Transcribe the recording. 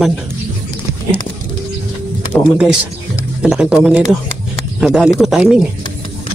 Man. Yan. Toman guys. Malaking toman na ito. Nadali ko, timing.